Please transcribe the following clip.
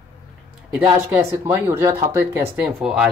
11 كاسة مي، ورجعت حطيت كاستين فوق.